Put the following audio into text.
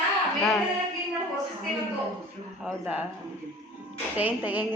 ಹೌದಾ? ಚೈನ್ ತೆಗಿಯಂಗಿಲ್ಲ.